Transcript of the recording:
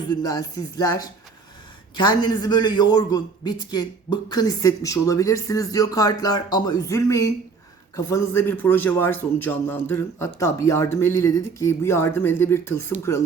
Yüzünden sizler kendinizi böyle yorgun, bitkin, bıkkın hissetmiş olabilirsiniz diyor kartlar ama üzülmeyin. Kafanızda bir proje varsa onu canlandırın. Hatta bir yardım eliyle dedi ki bu yardım elde bir tılsım kralı.